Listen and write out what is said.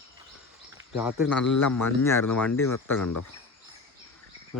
രാത്രി നല്ല മഞ്ഞായിരുന്നു. വണ്ടി നിർത്തം കണ്ടോ.